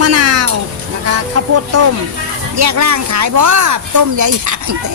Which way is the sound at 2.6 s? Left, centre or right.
Right.